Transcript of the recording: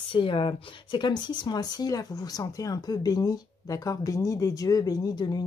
C'est comme si ce mois-ci, là, vous vous sentez un peu béni, d'accord? Béni des dieux, béni de l'univers.